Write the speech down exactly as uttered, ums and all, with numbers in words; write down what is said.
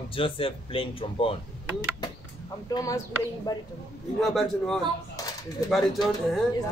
Joseph playing trombone. I'm Thomas playing baritone. You know baritone one? Is the baritone, eh? Yes.